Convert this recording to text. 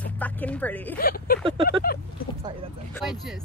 Fucking pretty. Sorry, that's it. Wedges.